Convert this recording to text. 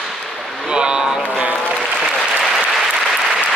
うわー。